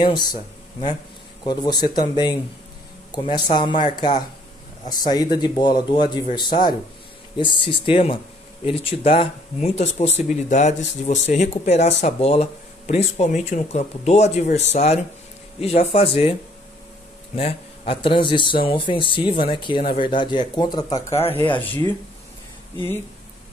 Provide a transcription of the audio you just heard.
Né? Quando você também começa a marcar a saída de bola do adversário, esse sistema ele te dá muitas possibilidades de você recuperar essa bola, principalmente no campo do adversário, e já fazer, né, a transição ofensiva, né, que na verdade é contra-atacar, reagir e